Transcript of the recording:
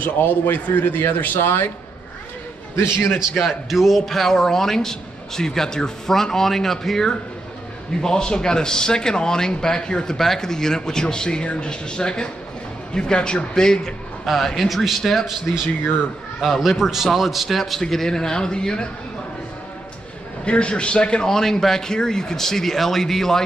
All the way through to the other side. This unit's got dual power awnings. So you've got your front awning up here. You've also got a second awning back here at the back of the unit, which you'll see here in just a second. You've got your big entry steps. These are your Lippert solid steps to get in and out of the unit. Here's your second awning back here. You can see the LED light.